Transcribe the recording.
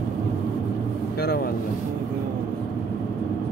Karavanlar.